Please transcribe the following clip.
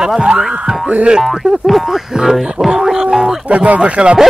Grande. Tetas de gelatina.